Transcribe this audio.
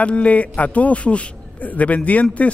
Darle a todos sus dependientes.